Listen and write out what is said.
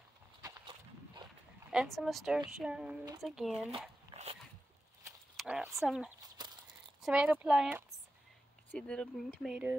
And some nasturtiums again. I got some tomato plants. You can see the little green tomato.